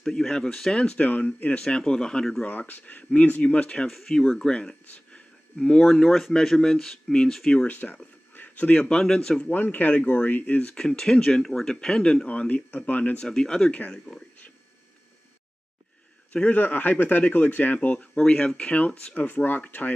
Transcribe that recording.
That you have of sandstone in a sample of 100 rocks means that you must have fewer granites. More north measurements means fewer south. So the abundance of one category is contingent or dependent on the abundance of the other categories. So here's a hypothetical example where we have counts of rock types.